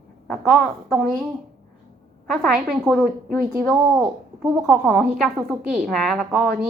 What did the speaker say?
แล้วก็ตรงนี้ ข้างซ้ายเป็นครูยูอิจิโร่ผู้ปกครองของน้องฮิกาซูซูกินะ แล้วก็นี่